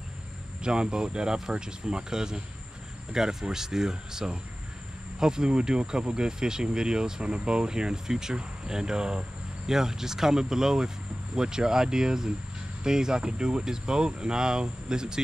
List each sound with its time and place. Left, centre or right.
0.6 s speech: right